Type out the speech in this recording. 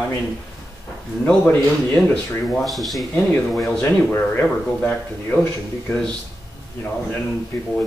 I mean, nobody in the industry wants to see any of the whales anywhere ever go back to the ocean because, you know, then people would